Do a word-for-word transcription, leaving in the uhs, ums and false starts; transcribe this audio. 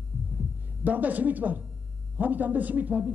Damda simit var. Abi damda simit var.